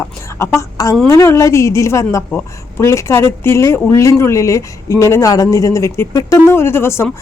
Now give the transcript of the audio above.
അപ്പം അങ്ങനെയുള്ള രീതിയിൽ വന്നപ്പോൾ പുള്ളിക്കാരത്തിൽ ഉള്ളിന്റെ ഉള്ളിൽ ഇങ്ങനെ നടന്നിരുന്ന വ്യക്തി പെട്ടെന്ന് ഒരു ദിവസം.